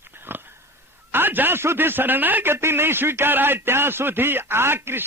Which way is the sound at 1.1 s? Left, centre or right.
Right.